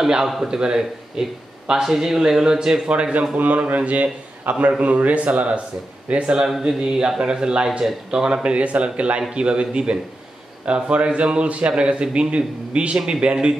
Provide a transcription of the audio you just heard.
আমি আউট করতে পারি। এই পাশে যেগুলো, এগুলো হচ্ছে ফর এক্সাম্পল মনে করেন যে আপনার কোনো রেসালার আছে, রেসালার যদি আপনার কাছে লাইন চায়, তখন আপনি রেসালারকে লাইন কিভাবে দিবেন। ফর এক্সাম্পল সে আপনার কাছে 20 MB bandwidth.